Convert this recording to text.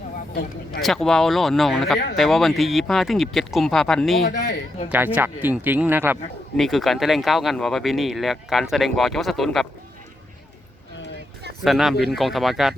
ชักว่าวล่อนองนะครับ แต่ว่าวันที่25ถึง27กุมภาพันธ์นี้ จะชักจริง ๆ นะครับ นี่คือการแถลงข่าวงานว่าวประเพณีและการแสดงว่าวจังหวัดสตูลครับ สนามบินกองทัพอากาศ